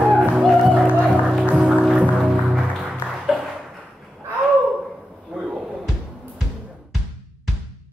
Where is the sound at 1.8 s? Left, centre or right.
Right.